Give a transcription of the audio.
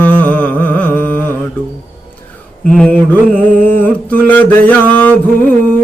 మూడు మూర్తుల దయాభూ.